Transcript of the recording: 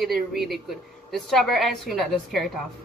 Really, really good. The strawberry ice cream that just carried off.